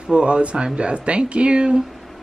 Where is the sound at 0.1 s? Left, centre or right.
Right.